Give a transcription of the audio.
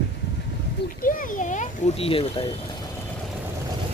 ऊटी है ये? ऊटी है बेटा ये।